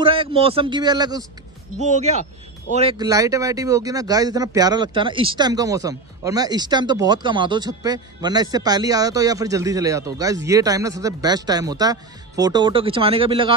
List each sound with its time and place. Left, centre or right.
0.0 s speech: centre